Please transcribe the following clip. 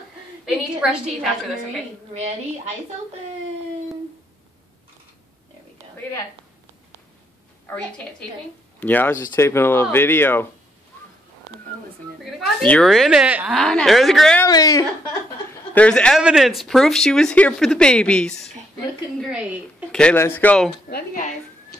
They need to brush teeth after this, okay? Ready? Eyes open. There we go. Look at that. Are you taping? Yeah, I was just taping a little video. I wasn't in it. You're in it. Oh, no. There's Grammy. There's evidence, proof she was here for the babies. Okay, looking great. Okay, let's go. Love you guys.